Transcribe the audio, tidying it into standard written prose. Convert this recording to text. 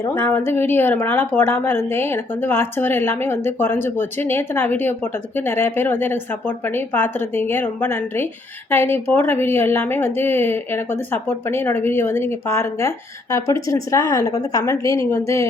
நான் வந்து வீடியோ ரொம்ப நாளாக போடாமல் இருந்தேன். எனக்கு வந்து வாட்ச் அவர் எல்லாமே வந்து குறைஞ்சி போச்சு. நேற்று நான் வீடியோ போட்டதுக்கு நிறைய பேர் வந்து எனக்கு சப்போர்ட் பண்ணி பார்த்துருந்தீங்க, ரொம்ப நன்றி. நான் இனி போடுற வீடியோ எல்லாமே வந்து எனக்கு வந்து சப்போர்ட் பண்ணி என்னோடய வீடியோ வந்து நீங்கள் பாருங்கள். பிடிச்சிருந்துச்சுன்னா எனக்கு வந்து கமெண்ட்லேயே நீங்கள் வந்து.